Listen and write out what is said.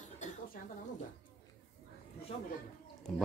Itu senten anu, Mbah. Bisa mboten, Mbah?